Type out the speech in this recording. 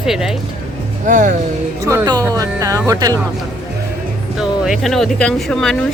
Right? হ্যাঁ, ছোট একটা হোটেল মতো। তো এখানে অধিকাংশ মানুষ।